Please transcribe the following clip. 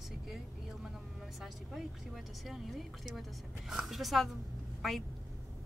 Sei o quê. E ele mandou-me uma mensagem tipo: "Ei, curti bué a tua cena." E eu: "Ei, curti bué a tua cena." Depois passado, aí.